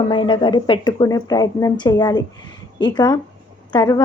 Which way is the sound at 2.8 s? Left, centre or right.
Centre.